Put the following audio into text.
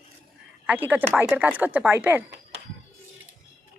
আর কি করছে? পাইপের কাজ করছে, পাইপের।